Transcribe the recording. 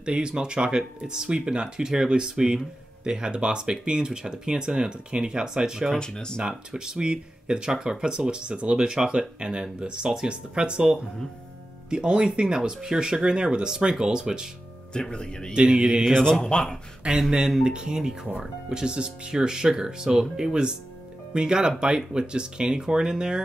They use milk chocolate. It's sweet, but not too terribly sweet. They had the Boss Baked Beans, which had the peanuts in it, and the candy outside shell. Crunchiness. Not too much sweet. They had the chocolate covered pretzel, which is a little bit of chocolate, and then the saltiness of the pretzel. The only thing that was pure sugar in there were the sprinkles, which didn't really get any. Didn't get any of them. On the bottom. And then the candy corn, which is just pure sugar. So it was, when you got a bite with just candy corn in there,